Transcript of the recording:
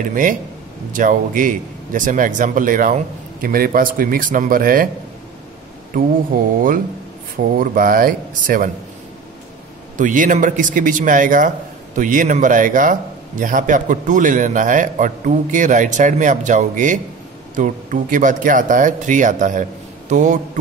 में जाओगे। जैसे मैं एग्जांपल ले रहा हूं कि मेरे पास कोई मिक्स नंबर है 2 whole 4/7, तो ये नंबर किसके बीच में आएगा, तो ये नंबर आएगा, यहाँ पे आपको 2 ले लेना है और 2 के राइट साइड में आप जाओगे तो 2 के बाद क्या आता है, 3 आता है। तो